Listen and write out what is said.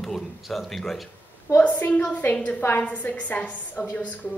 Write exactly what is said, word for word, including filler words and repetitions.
Important. So that's been great. What single thing defines the success of your school?